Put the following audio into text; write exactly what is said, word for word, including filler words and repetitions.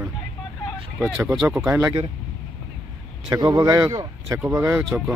कोई छको चौको काई लाग्यो रे? छको बगायो छको बगायो चौको।